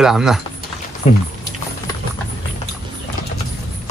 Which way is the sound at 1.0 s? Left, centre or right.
Left.